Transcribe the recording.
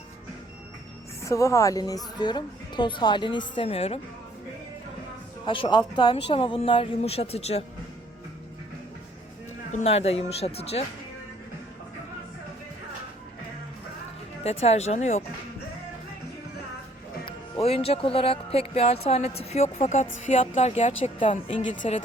Sıvı halini istiyorum. Toz halini istemiyorum. Ha, şu alttaymış ama bunlar yumuşatıcı. Bunlar da yumuşatıcı. Deterjanı yok. Oyuncak olarak pek bir alternatif yok fakat fiyatlar gerçekten İngiltere'de.